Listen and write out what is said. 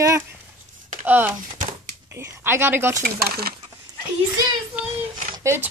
I gotta go to the bathroom. Are you seriously? It's